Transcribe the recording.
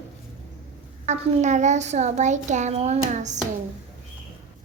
আপনারা সবাই কেমন আছেন?